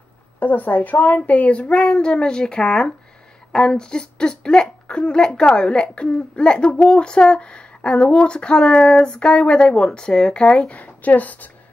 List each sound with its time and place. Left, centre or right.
0.4 s a child's voice: left